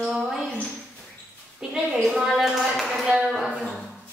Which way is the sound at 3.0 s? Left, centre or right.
Centre.